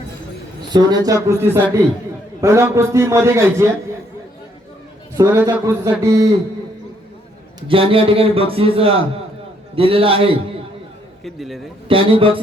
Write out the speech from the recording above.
सोन्याच्या कुस्तीसाठी पहिला कुस्ती मध्ये घ्यायची आहे. सोन्याच्या कुस्तीसाठी ज्यांनी या ठिकाणी बक्षीस दिलेलं आहे किती दिले रे? त्यांनी बक्षीस.